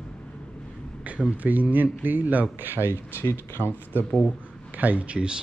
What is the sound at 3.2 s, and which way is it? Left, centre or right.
Speech, left.